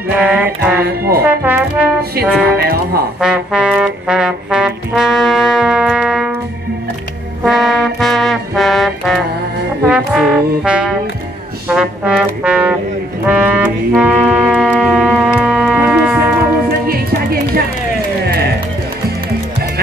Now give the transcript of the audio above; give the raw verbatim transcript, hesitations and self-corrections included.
来安吼，现场的哦吼。为自己心爱的欢呼声，欢呼声，验一下，验一下。